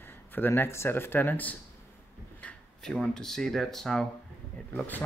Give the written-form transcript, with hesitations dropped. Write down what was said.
For the next set of tenants. If you want to see, that's how it looks like.